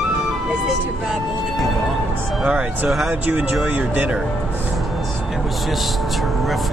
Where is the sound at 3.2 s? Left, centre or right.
Right.